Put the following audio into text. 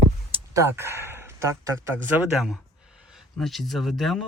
Так, заведемо. Значить, заведемо.